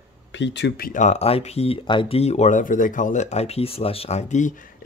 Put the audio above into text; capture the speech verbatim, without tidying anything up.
P two P, uh, I P I D, whatever they call it, I P slash I D.